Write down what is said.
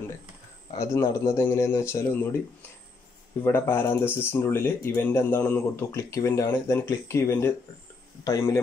അത് നടന്നത് എങ്ങനെയാണെന്ന് വെച്ചാൽ ഒന്നുകൂടി ഇവിടെ പാരാന്തസിസിന്റെ ഉള്ളിൽ ഇവന്റ് എന്താണെന്ന് കൊടുത്തു, ക്ലിക്ക് ഇവന്റ് ആണ്. Then click event ടൈമിൽ.